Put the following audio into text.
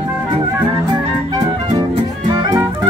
(no speech)